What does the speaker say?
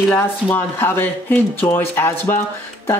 The last one have a hinge joint as well.